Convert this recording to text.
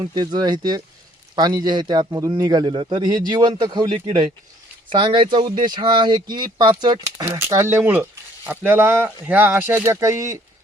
ते जे आहे ते पाणी जे आहे ते आतमधून निघालेलं. तर हे जिवंत खवले कीड आहे. सांगायचा उद्देश हा आहे की पाचट काढल्यामुळं आपल्याला ह्या अशा ज्या काही